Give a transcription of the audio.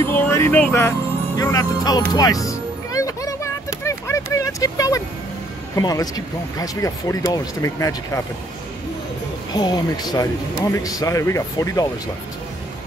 People already know that. You don't have to tell them twice. Guys, hold on, we're up to 343. Let's keep going. Come on, let's keep going. Guys, we got $40 to make magic happen. Oh, I'm excited. I'm excited. We got $40 left.